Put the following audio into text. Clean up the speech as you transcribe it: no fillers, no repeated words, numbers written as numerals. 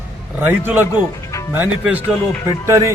రైతులకు మేనిఫెస్టోలో పెట్టని.